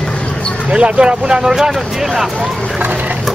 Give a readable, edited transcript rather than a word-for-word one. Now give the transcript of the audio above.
Έλα τώρα που είναι ανοργάνωση, έλα.